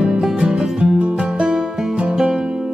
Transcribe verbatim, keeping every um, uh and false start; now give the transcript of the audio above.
(no speech)